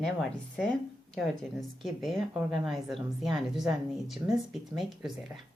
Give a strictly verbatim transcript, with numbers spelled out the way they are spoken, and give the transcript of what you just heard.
Ne var ise gördüğünüz gibi organizer'ımız, yani düzenleyicimiz bitmek üzere.